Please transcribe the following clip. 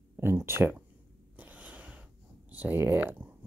and 2. Say add.